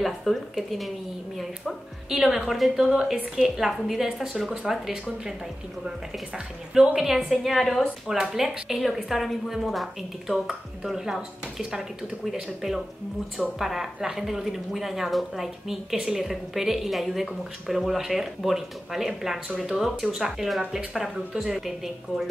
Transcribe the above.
El azul que tiene mi iPhone. Y lo mejor de todo es que la fundida esta solo costaba 3,35, que me parece que está genial. Luego quería enseñaros Olaplex, es lo que está ahora mismo de moda en TikTok, en todos los lados, que es para que tú te cuides el pelo mucho, para la gente que lo tiene muy dañado, like me, que se le recupere y le ayude como que su pelo vuelva a ser bonito, ¿vale? En plan, sobre todo se usa el Olaplex para productos de